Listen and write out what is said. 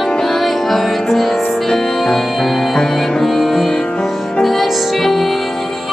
My heart is singing, the strings.